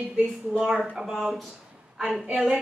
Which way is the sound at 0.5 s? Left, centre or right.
Centre.